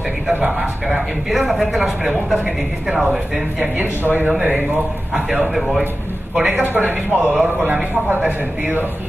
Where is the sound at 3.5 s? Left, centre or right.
Right.